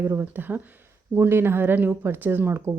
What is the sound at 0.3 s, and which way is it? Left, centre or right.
Speech, right.